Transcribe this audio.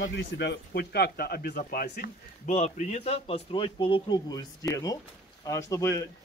Могли себя хоть как-то обезопасить, было принято построить полукруглую стену, чтобы